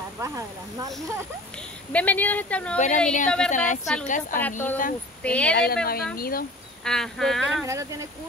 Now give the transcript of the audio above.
Raja de las nalgas. Bienvenidos a este nuevo videito, ¿verdad? Saludos para todos ustedes, ¿verdad? No ha venido. Ajá. Porque la Esmeralda tiene.